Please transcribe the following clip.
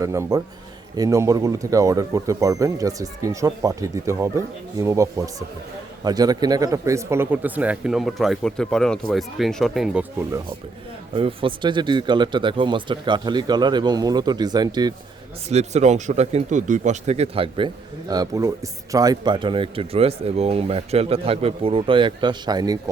Number, এই নম্বরগুলো থেকে order করতে পারবেন। জাস্ট স্ক্রিনশট পাঠিয়ে দিতে হবে ইমো বা হোয়াটসঅ্যাপে। আর যারা কেনাকাটা পেজ ফলো করতেছেন, একই নম্বর ট্রাই করতে পারেন অথবা স্ক্রিনশট নিয়ে ইনবক্স করলে হবে। আমি ফার্স্টে যে কালারটা দেখাবো, মাস্টার্ড কাঠালি কালার, এবং মূলত ডিজাইনটির স্লিপসের অংশটা কিন্তু দুই পাশ থেকে থাকবে। পুরো স্ট্রাইপ প্যাটার্নের একটি ড্রেস এবং ম্যাটেরিয়ালটা থাকবে পুরোটাই একটা শাইনিং।